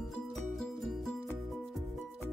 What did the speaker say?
(no speech)